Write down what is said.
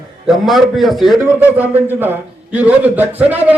ఎంఆర్పిఎస్ ఏడుగురితో స్థాపించిన ఈ రోజు దక్షిణాది.